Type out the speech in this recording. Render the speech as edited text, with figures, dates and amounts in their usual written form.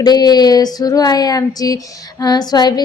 इकडे सुरू आहे आमची सोयाबीन.